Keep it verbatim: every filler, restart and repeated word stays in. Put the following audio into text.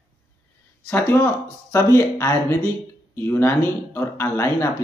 साथियों, सभी आयुर्वेदिक, यूनानी और ऑनलाइन आप।